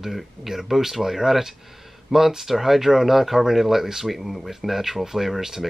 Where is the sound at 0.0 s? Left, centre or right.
Centre.